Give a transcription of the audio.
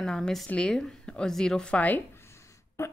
नाम है स्ले और 05।